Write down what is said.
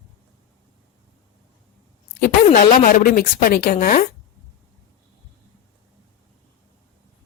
இப்போ இது நல்லா மறுபடியும் மிக்ஸ் பண்ணிக்கோங்க.